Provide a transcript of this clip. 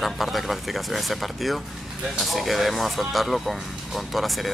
Gran parte de clasificación de ese partido, así que debemos afrontarlo con toda la seriedad.